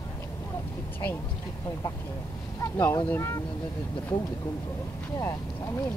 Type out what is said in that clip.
Got to be tame to keep coming back here. No, the food they come for. Yeah, I mean.